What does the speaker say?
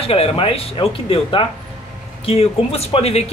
Galera, mas é o que deu, tá? Que como vocês podem ver aqui,